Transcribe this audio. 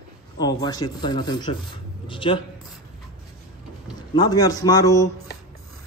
O, właśnie tutaj na ten przewód. Widzicie? Nadmiar smaru.